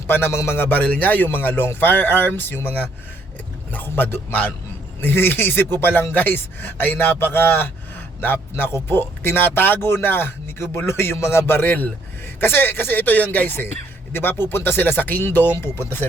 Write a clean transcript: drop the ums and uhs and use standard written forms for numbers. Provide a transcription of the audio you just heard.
Pa namang mga baril niya, yung mga long firearms, yung mga naku, iniisip ko pa lang guys, ay naku po, tinatago na ni Quiboloy yung mga baril. Kasi ito yun guys eh. 'Di ba pupunta sila sa Kingdom, pupunta sila